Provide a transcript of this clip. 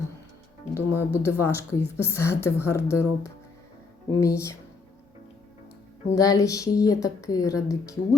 Думаю, буде важко її вписати в гардероб мій. Далі ще є такий радикюль.